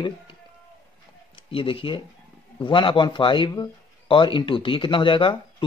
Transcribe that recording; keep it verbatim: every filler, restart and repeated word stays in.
ये देखिए one upon five और इंटू, तो ये कितना हो जाएगा? टू।